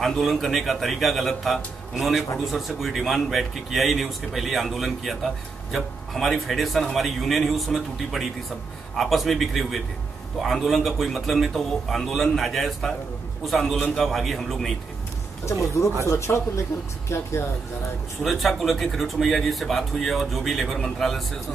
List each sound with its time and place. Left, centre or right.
0.0 s a man's voice: centre
15.4 s speech: left
18.2 s a man's voice: centre